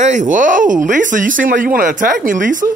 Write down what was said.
Hey, whoa, Lisa, you seem like you want to attack me, Lisa.